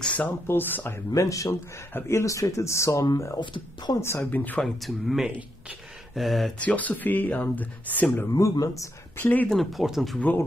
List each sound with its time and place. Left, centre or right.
0.0 s speech: centre
1.1 s speech: left
1.5 s speech: left
3.3 s speech: left
4.0 s speech: left
4.3 s speech: left
4.6 s speech: centre
6.6 s speech: centre
8.3 s speech: left
9.1 s speech: left
9.5 s speech: centre